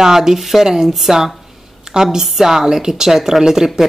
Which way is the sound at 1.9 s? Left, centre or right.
Right.